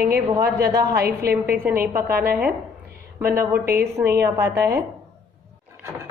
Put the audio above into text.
बहुत ज़्यादा high flame पे इसे नहीं पकाना है, वरना वो टेस्ट नहीं आ पाता है।